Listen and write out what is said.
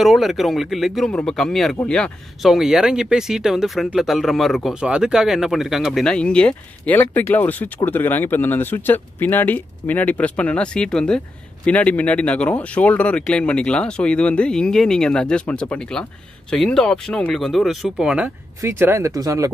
ரோல இருக்கிறவங்களுக்கு leg room ரொம்ப கம்மியாக இருக்கும் இல்லையா? ஸோ அவங்க இறங்கி போய் சீட்டை வந்து ஃப்ரண்ட்டில் தள்ளுற மாதிரி இருக்கும். ஸோ அதுக்காக என்ன பண்ணியிருக்காங்க அப்படின்னா இங்கே எலக்ட்ரிக்கலாக ஒரு சுவிட்ச் கொடுத்துருக்காங்க. இப்போ அந்த சுவிட்சை பின்னாடி முன்னாடி ப்ரெஸ் பண்ணேன்னா சீட் வந்து பின்னாடி முன்னாடி நகரும், ஷோல்டரும் ரிக்ளைன் பண்ணிக்கலாம். ஸோ இது வந்து இங்கே நீங்கள் அந்த அட்ஜஸ்ட்மெண்ட்ஸை பண்ணிக்கலாம். ஸோ இந்த ஆப்ஷனும் உங்களுக்கு வந்து ஒரு சூப்பரான ஃபீச்சராக இந்த டுசானில்.